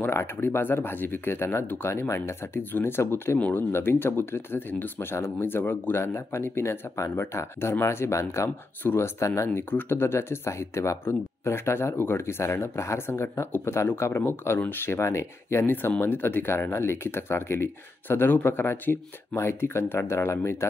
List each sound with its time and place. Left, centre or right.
0.0 s speech: left
3.3 s speech: centre
3.7 s speech: left